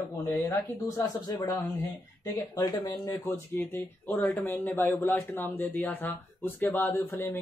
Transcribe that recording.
Mitochondria की दूसरा सबसे बड़ा अंग है, ठीक है। अल्टमैन ने खोज की थी और अल्टमैन ने बायोब्लास्ट नाम दे दिया था। उसके बाद फ्लेमिंग।